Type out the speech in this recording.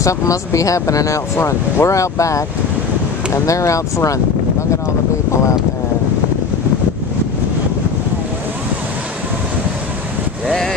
Something must be happening out front. We're out back, and they're out front. Look at all the people out there. Yeah.